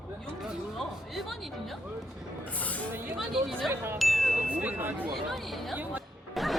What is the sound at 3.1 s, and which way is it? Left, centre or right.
Speech, centre.